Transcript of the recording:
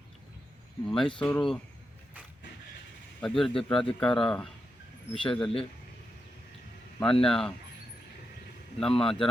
ಮೈಸೂರು ಅಭಿವೃದ್ಧಿ ಪ್ರಾಧಿಕಾರ ವಿಷಯದಲ್ಲಿ ಮಾನ್ಯ ನಮ್ಮ ಜನ.